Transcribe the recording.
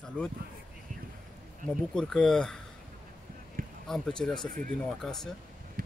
Salut! Mă bucur că am plăcerea să fiu din nou acasă.